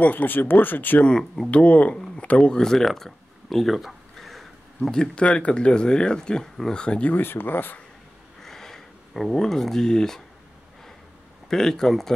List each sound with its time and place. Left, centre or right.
0.0 s speech: left
1.0 s speech: centre
1.5 s speech: left
2.0 s a sound: centre
4.9 s speech: centre
7.2 s speech: left
8.4 s a sound: centre
11.4 s speech: centre